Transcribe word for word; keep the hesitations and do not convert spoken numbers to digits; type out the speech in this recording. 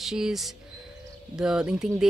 Do, entender.